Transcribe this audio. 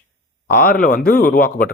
6ல் வந்து உருவாக்கப்பட்டிருக்கு.